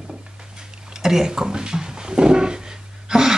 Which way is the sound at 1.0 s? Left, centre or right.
Centre.